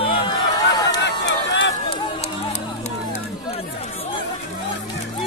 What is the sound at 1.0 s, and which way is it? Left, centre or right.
Run, left.